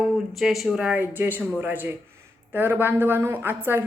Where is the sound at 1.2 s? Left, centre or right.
Right.